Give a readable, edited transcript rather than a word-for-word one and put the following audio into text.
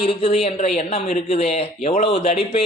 இருக்குது என்ற எண்ணம் இருக்குதே, எவ்வளவு தடிப்பே.